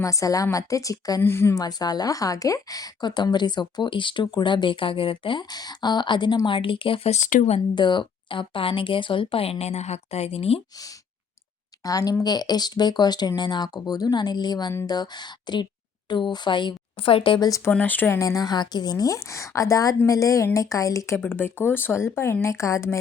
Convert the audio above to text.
ಮಸಾಲ ಮತ್ತು ಚಿಕನ್ ಮಸಾಲ ಹಾಗೆ ಕೊತ್ತಂಬರಿ ಸೊಪ್ಪು ಇಷ್ಟು ಕೂಡ ಬೇಕಾಗಿರುತ್ತೆ. ಅದನ್ನು ಮಾಡಲಿಕ್ಕೆ ಫಸ್ಟು ಒಂದು ಪ್ಯಾನಿಗೆ ಸ್ವಲ್ಪ ಎಣ್ಣೆನ ಹಾಕ್ತಾಯಿದ್ದೀನಿ. ನಿಮಗೆ ಎಷ್ಟು ಬೇಕೋ ಅಷ್ಟು ಎಣ್ಣೆನ ಹಾಕೋಬೋದು. ನಾನಿಲ್ಲಿ ಒಂದು 3 to 5 table ಸ್ಪೂನಷ್ಟು ಎಣ್ಣೆನ ಹಾಕಿದ್ದೀನಿ. ಅದಾದಮೇಲೆ ಎಣ್ಣೆ ಕಾಯಲಿಕ್ಕೆ ಬಿಡಬೇಕು. ಸ್ವಲ್ಪ ಎಣ್ಣೆ ಕಾದ್ಮೇಲೆ.